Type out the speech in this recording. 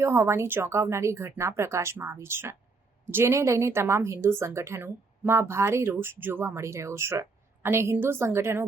હોવાની ચોંકાવનારી ઘટના પ્રકાશમાં આવી છે, જેને લઈને તમામ હિન્દુ સંગઠનોમાં ભારે રોષ જોવા મળી રહ્યો છે અને હિન્દુ સંગઠનો.